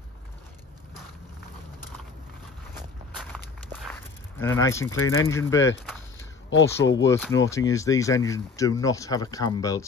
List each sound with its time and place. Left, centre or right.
4.4 s speech: centre
4.9 s speech: left
5.3 s speech: centre
6.1 s a sound: left
7.4 s speech: centre